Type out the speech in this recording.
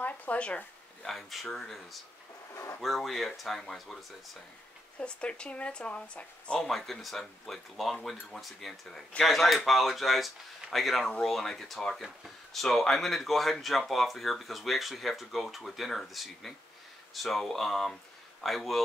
My pleasure. I'm sure it is. Where are we at time-wise? What does that say? It says 13 minutes and 11 seconds. Oh my goodness, I'm like long-winded once again today. Guys, I apologize. I get on a roll and I get talking. So I'm going to go ahead and jump off of here because we actually have to go to a dinner this evening. So I will.